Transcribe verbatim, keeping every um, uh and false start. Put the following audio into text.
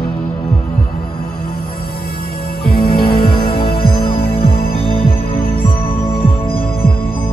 (no speech)